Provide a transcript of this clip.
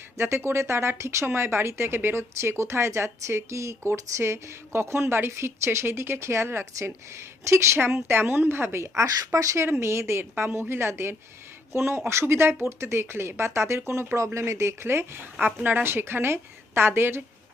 যাতে করে তারা ঠিক সময় বাড়ি থেকে বেরোচ্ছে, কোথায় যাচ্ছে, কি করছে, কখন বাড়ি ফিরছে, সেই দিকে খেয়াল রাখছেন। ঠিক তেমনভাবেই আশপাশের মেয়েদের বা মহিলাদের কোনো অসুবিধায় পড়তে দেখলে বা তাদের কোনো প্রবলেমে দেখলে আপনারা সেখানে তাদের।